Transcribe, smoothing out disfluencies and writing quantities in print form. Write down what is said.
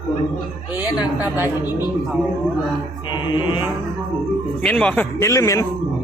เอ๊ะนางตาบายที่นี่มีเขา เหม็นบ่เห็นหรือเหม็น?